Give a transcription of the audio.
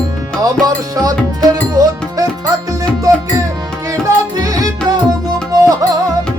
আমার সাধ্যের মধ্যে থাকলে তোকে কিনা দিতাম উপহার।